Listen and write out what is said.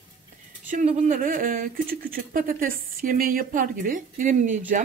Şimdi bunları küçük küçük patates yemeği yapar gibi dilimleyeceğim.